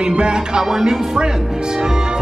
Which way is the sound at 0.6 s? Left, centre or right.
Centre.